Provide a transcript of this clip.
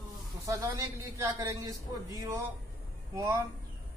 तो सजाने के लिए क्या करेंगे, इसको 0 1।